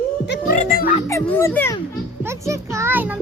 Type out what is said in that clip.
Так продавати будемо. Почекай, нам.